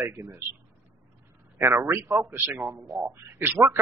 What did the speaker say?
Paganism and a refocusing on the law. As we're